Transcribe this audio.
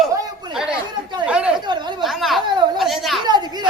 வீராதி வீர.